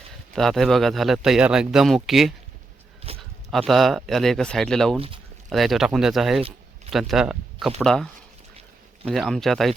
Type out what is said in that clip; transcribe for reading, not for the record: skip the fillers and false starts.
तर आता हे बघा, झालं तयार एकदम ओके. आता याला एका साईडला लावून आता याच्यावर टाकून द्यायचा आहे त्यांचा कपडा, म्हणजे आमच्या ताई.